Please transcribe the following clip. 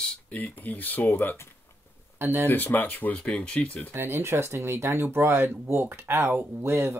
He saw that And then this match was being cheated. And then interestingly, Daniel Bryan walked out with